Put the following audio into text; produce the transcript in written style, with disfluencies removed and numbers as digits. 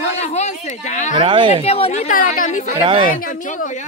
Las 11, ya. Grave. Qué bonita la camisa que trae mi amigo.